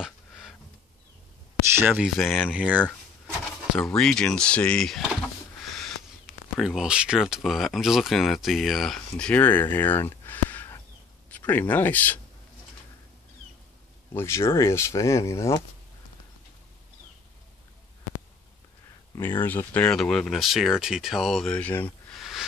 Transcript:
Chevy van here. It's a Regency. Pretty well stripped, but I'm just looking at the interior here, and it's pretty nice. Luxurious van, you know. Mirrors up there. There would have been a CRT television.